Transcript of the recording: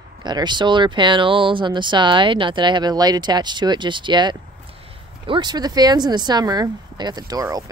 Got our solar panels on the side. Not that I have a light attached to it just yet. It works for the fans in the summer. I got the door open.